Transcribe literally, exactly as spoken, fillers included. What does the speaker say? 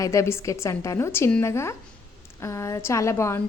మైదా biscuits అంటాను. చిన్నగా చాలా బాగుంటాయి.